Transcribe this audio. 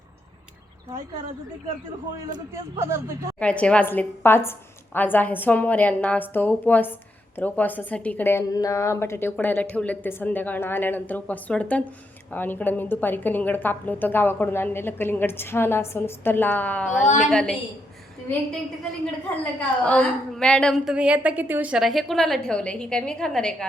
काय करायचं ते करतील, होळीला तर तेच पदार्थ. सकाळचे वाजलेत 5. आज आहे सोमवार, यांना असतो उपवास. तर उपवासासाठी इकडे यांना बटाटे उकडायला ठेवलेत, ते संध्याकाळ आल्यानंतर उपवास सोडतात. आणि इकडे मी दुपारी कलिंगड कापलं होतं, गावाकडून आणलेलं कलिंगड छान असं नुसतं लाल निघाले. तुम्ही एकटे एकटे कलिंगड खाल्लं का हो? मॅडम, तुम्ही येता किती उशिरा. हे कुणाला ठेवले? ही काय मी खाणार आहे का?